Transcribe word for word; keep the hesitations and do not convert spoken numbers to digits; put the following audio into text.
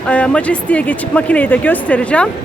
E, Majestic'e geçip makineyi de göstereceğim.